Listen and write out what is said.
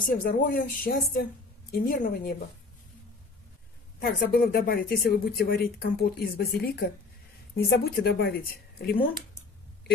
Всем здоровья, счастья и мирного неба. Так, забыла добавить, если вы будете варить компот из базилика, не забудьте добавить лимон.